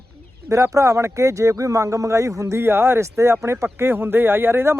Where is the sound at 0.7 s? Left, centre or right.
Right.